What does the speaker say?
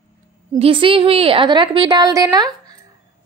घिसी हुई अदरक भी डाल देना।